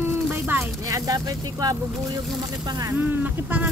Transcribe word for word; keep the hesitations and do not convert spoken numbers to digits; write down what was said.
Bye-bye. Ni dapat ti kwa bubuyog nga makipangan. Mm, makipangan.